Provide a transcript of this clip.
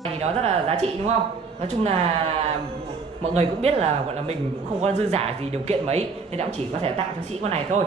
Thì đó rất là giá trị đúng không? Nói chung là mọi người cũng biết là gọi là mình cũng không có dư giả gì điều kiện mấy, nên cũng chỉ có thể tặng cho Sĩ con này thôi.